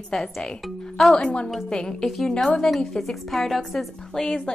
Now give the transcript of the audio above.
Thursday. Oh, and one more thing. If you know of any physics paradoxes, please let